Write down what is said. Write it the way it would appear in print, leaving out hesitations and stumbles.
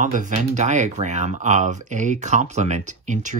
The Venn diagram of A complement